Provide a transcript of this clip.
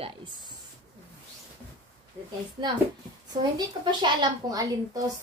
Guys. Guys, no. So, hindi ko pa siya alam kung alin to.